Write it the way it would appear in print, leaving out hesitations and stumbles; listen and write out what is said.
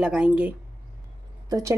लगाएंगे। तो चलिए।